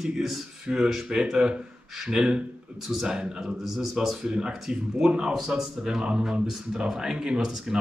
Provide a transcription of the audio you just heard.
Ist für später schnell zu sein. Also das ist was für den aktiven Bodenaufsatz, da werden wir auch noch mal ein bisschen drauf eingehen, was das genau